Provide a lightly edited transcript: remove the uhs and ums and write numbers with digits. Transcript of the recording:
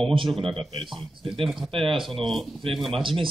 面白くなかったりするんですね。でも片やそのフレームが真面目。